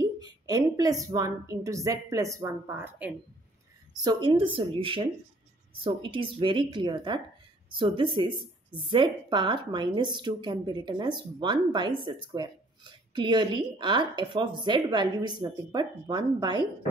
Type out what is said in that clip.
N plus 1 into z plus 1 power n. So in the solution, so it is very clear that, so this is z power minus 2 can be written as 1 by z square. Clearly, our f of z value is nothing but 1 by